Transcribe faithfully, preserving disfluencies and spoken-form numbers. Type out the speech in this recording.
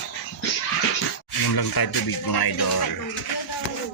Inom lang tayo tubig, mga idol.